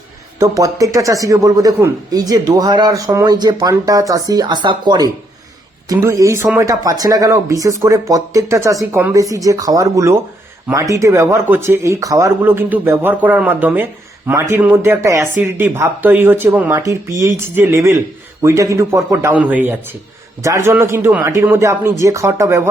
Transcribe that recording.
তো প্রত্যেকটা চাষিকে বলবো, দেখুন এই যে দোহারার সময় যে পানটা চাষি আশা করে কিন্তু এই সময়টা পাচ্ছে না কেন? বিশেষ করে প্রত্যেকটা চাষি কম বেশি যে খাবারগুলো মাটিতে ব্যবহার করছে, এই খাবারগুলো কিন্তু ব্যবহার করার মাধ্যমে মাটির মধ্যে একটা অ্যাসিডিটি ভাব তৈরি হচ্ছে এবং মাটির পিএইচ যে লেভেল ওইটা কিন্তু পরপর ডাউন হয়ে যাচ্ছে, যার জন্য কিন্তু মাটির মধ্যে আপনি যে খাবারটা ব্যবহার